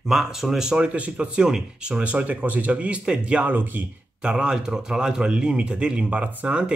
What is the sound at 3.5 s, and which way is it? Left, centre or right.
Speech, right.